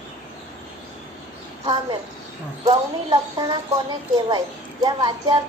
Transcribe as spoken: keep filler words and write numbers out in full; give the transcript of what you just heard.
હા મેમ. ગૌણી લક્ષણા કોને કહેવાય? જ્યાં વાચ્યાર્થ.